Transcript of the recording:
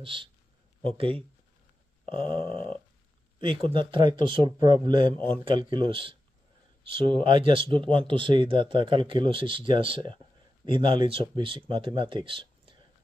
Okay, we could not try to solve problem on calculus. So I just don't want to say that calculus is just the knowledge of basic mathematics.